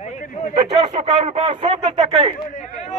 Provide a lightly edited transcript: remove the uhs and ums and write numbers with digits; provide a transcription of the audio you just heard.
د چرسو کاروبار څوک دلته کوي؟